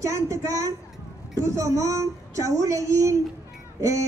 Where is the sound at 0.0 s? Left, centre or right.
Right.